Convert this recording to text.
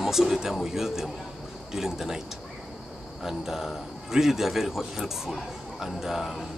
Most of the time we use them during the night, and really they are very helpful. And